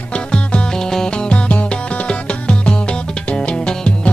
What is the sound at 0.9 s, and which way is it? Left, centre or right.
Music, centre.